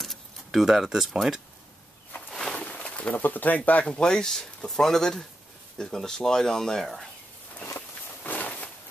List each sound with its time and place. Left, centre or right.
0.0 s keys jangling: centre
0.7 s speech: centre
2.5 s a sound: left
3.2 s speech: left
3.9 s speech: centre
8.2 s a sound: left